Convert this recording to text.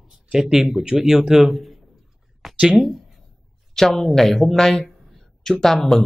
Trái tim của Chúa yêu thương. Chính trong ngày hôm nay, chúng ta mừng.